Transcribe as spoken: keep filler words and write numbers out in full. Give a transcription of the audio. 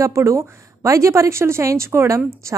అప్పుడు వైద్య పరీక్షలు చేయించుకోవడం.